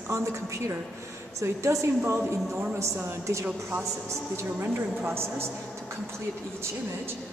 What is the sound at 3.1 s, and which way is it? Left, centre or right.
Speech, right.